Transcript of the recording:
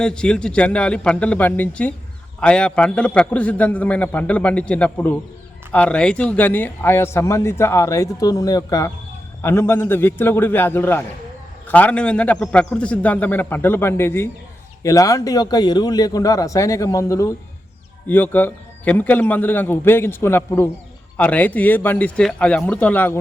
చీల్చి చెండాలి పంటలు పండించి ఆయా పంటలు ప్రకృతి సిద్ధాంతమైన పంటలు పండించినప్పుడు ఆ రైతుకు కానీ ఆయా సంబంధిత ఆ రైతుతో ఉన్న యొక్క అనుబంధిత వ్యక్తులకు కూడా వ్యాధులు రాలే. కారణం ఏంటంటే అప్పుడు ప్రకృతి సిద్ధాంతమైన పంటలు పండేది. ఎలాంటి యొక్క ఎరువులు లేకుండా రసాయనిక మందులు, ఈ యొక్క కెమికల్ మందులు కనుక ఉపయోగించుకున్నప్పుడు ఆ రైతు ఏ పండిస్తే అది అమృతంలాగా.